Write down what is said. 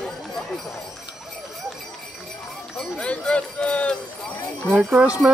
Merry Christmas! Merry Christmas!